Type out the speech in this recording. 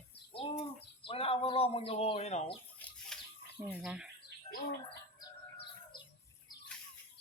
โอ้ เวลาเอามาลองมันอยู่โว้ยเนาะ นี่นะคะ